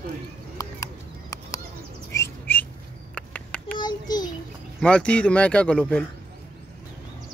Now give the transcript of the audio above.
मालती। मालती तो मैं क्या करूँ फिर?